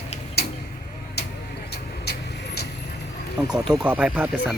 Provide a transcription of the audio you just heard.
ต้องขอโทษขออภัยภาพจะสั่น